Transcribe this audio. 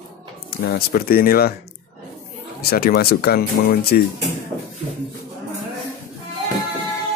Nah, seperti inilah bisa dimasukkan mengunci.